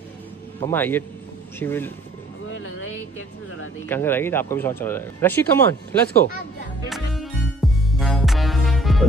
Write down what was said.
मम्मा ये she will वो लग रहा है कैंसिल करा देगी। कैंसिल आएगी तो आपका भी शॉट चला जाएगा। Rashi come on, let's go.